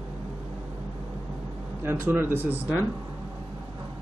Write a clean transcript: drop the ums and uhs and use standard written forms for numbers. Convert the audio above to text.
And sooner this is done.